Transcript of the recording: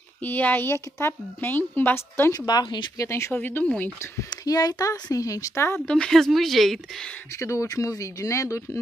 E aí aqui tá bem com bastante barro, gente, porque tem chovido muito. E aí tá assim, gente, tá do mesmo jeito. Acho que do último vídeo, né?